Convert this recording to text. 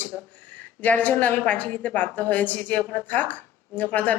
যার জন্য আমি পাঠিয়ে দিতে বাধ্য হয়েছি যে ওখানে থাক, ওখানে তো আর।